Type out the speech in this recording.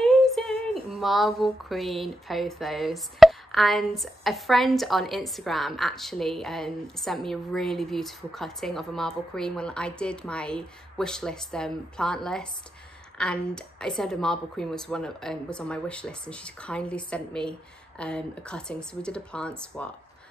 Amazing Marble Queen pothos. And a friend on Instagram actually sent me a really beautiful cutting of a Marble Queen when I did my wish list, plant list. And I said a Marble Queen was on my wish list, and she kindly sent me a cutting. So we did a plant swap.